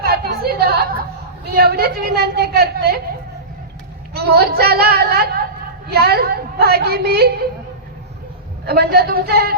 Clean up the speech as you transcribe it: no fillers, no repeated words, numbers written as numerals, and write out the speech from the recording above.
पाठीशी राहा, मी एवढीच विनंती करते. मोर्चाला आलात या भागी मी म्हणजे तुमचे.